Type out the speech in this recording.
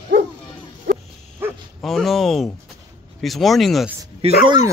Oh no. He's warning us. He's warning us.